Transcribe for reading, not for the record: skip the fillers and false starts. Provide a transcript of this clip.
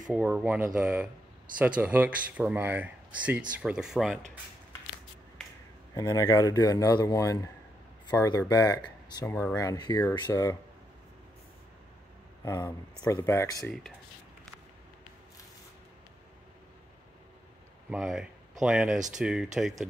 For one of the sets of hooks for my seats for the front. And then I got to do another one farther back, somewhere around here or so, for the back seat. My plan is to take the